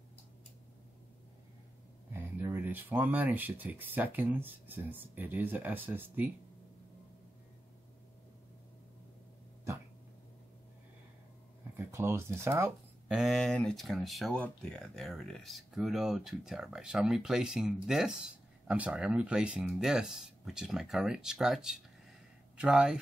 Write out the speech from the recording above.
And there it is formatting. It should take seconds since it is a SSD. Done. I can close this out and it's going to show up there. There it is. Good old 2 terabytes. So I'm replacing this. I'm sorry, I'm replacing this, which is my current scratch drive.